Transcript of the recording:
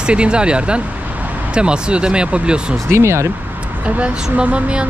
İstediğiniz her yerden temassız ödeme yapabiliyorsunuz. Değil mi Yarim? Evet, şu Mamma Mia'nın.